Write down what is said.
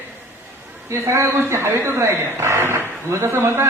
ते सगळ्या गोष्टी हवेतच राहिल्या. मग जसं म्हणतात.